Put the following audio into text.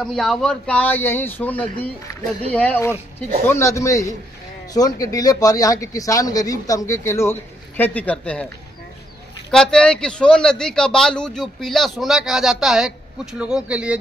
अमियावर का यही सोन नदी है और ठीक सोन नदी में ही सोन के डीले पर यहाँ के किसान गरीब तबके के लोग खेती करते हैं। कहते हैं कि सोन नदी का बालू जो पीला सोना कहा जाता है, कुछ लोगों के लिए।